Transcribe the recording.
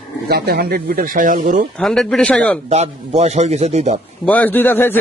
যাতে 100 বিটের সাইহল গরু। 100 বিটের সাইহল। দাঁত বয়স হয়ে গেছে 2 দাঁত। বয়স 2 দাঁত হয়েছে।